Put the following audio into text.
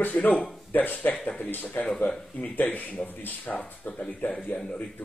You know, Der Spectacle is a kind of a imitation of this hard totalitarian.